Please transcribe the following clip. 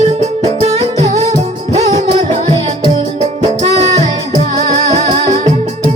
কত ভ্রমর হয় আকুল, হায় হায়।